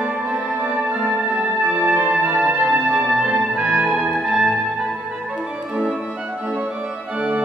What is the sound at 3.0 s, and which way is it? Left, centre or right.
Music, centre.